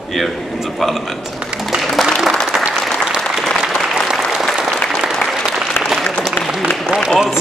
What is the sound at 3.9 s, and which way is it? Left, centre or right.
Applause, centre.